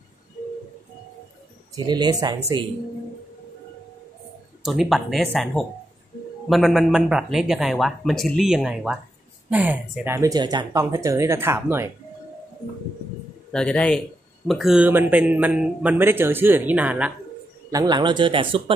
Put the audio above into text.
Chili Red 140,000ตัวนี้ Blood Red 160,000มัน Blood Red ยังไงวะ มัน chili ยังไงวะแหม่เสียดายไม่เจออาจารย์ต้องถ้าเจอจะถามหน่อย เราจะได้มันคือมันเป็นมันไม่ได้เจอชื่ออย่างนี้นานละ หลังๆเราเจอแต่ซุปเปอร์